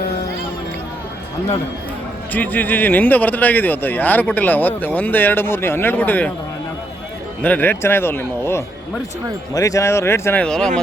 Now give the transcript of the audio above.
12. G G G G, ನಿಮ್ಮದೇ birthday ಆಗಿದೆ ಇವತ್ತು. ಯಾರು ಕೊಟ್ಟಿಲ್ಲ. ಒಂದು, ಎರಡು, ಮೂರು, ನೀವು 12 ಕೊಟ್ಟಿರಿ. ಅಂದರೆ ರೇಟ್ ಚೆನ್ನಾಗಿದಾವಲ್ಲ ನಿಮ್ಮವು? ಮರಿ ಚೆನ್ನಾಗಿತ್ತು. ಮರಿ ಚೆನ್ನಾಗಿದಾವ, ರೇಟ್ ಚೆನ್ನಾಗಿದಾವಲ್ಲ.